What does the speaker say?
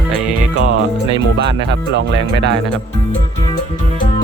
อันนี้ก็ในหมู่บ้านนะครับ ลองแรงไม่ได้นะครับ